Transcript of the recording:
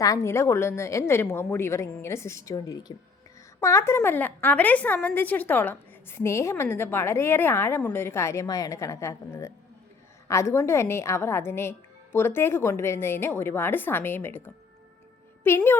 താൻ നിലകൊള്ളുന്നു എന്നൊരു മുഖംമൂടി ഇവർ ഇങ്ങനെ സൃഷ്ടിച്ചുകൊണ്ടിരിക്കും. മാത്രമല്ല, അവരെ സംബന്ധിച്ചിടത്തോളം സ്നേഹമെന്നത് വളരെയേറെ ആഴമുള്ളൊരു കാര്യമായാണ് കണക്കാക്കുന്നത്. അതുകൊണ്ട് തന്നെ അവർ അതിനെ പുറത്തേക്ക് കൊണ്ടുവരുന്നതിന് ഒരുപാട് സമയമെടുക്കും. പിന്നെ.